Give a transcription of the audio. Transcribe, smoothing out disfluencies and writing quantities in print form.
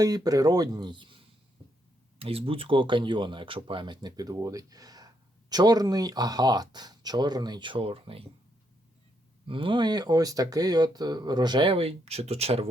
Природній. Із Буцького каньйона, якщо пам'ять не підводить. Чорний агат. Чорний, чорний. Ну і ось такий от рожевий, чи то червоний.